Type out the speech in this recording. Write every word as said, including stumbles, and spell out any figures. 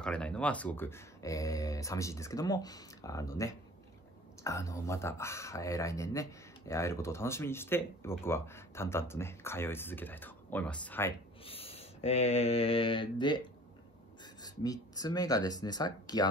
かれないのはすごく、えー、寂しいんですけども、あのね、あの、また、えー、来年ね、会えることを楽しみにして、僕は淡々とね、通い続けたいと思います。はい。えー、で、みっつめがですね、さっきあ